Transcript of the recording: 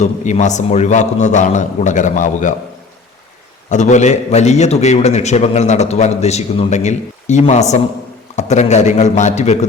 ഈ മാസം ഒഴിവാക്കുന്നതാണ് ഗുണകരമാവുക. അതുപോലെ വലിയ തുകയുടെ നിക്ഷേപങ്ങൾ നടത്തുവാൻ ഉദ്ദേശിക്കുന്നുണ്ടെങ്കിൽ ഈ മാസം അത്തരം കാര്യങ്ങൾ മാറ്റിവെക്കുന്ന.